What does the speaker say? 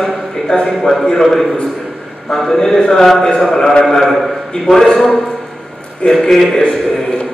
Que casi en cualquier otra industria. Mantener esa palabra clave. Y por eso es que